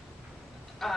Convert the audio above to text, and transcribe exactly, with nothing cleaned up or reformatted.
Uh,